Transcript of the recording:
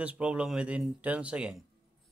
This problem within 10 seconds.